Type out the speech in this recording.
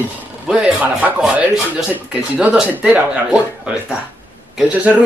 Voy a llamar a Paco a ver si no se, que si no, no se entera. A ver, ¿dónde está? ¿Qué es ese ruido?